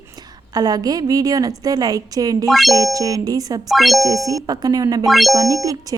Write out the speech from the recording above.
అలాగే వీడియో నచ్చితే లైక్ చేయండి, షేర్ చేయండి, సబ్స్క్రైబ్ చేసి పక్కనే ఉన్న బెల్ ఐకాన్ని క్లిక్ చేయండి.